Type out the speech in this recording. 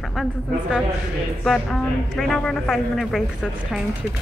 Different lenses and stuff. But right now we're on a 5-minute break, so it's time to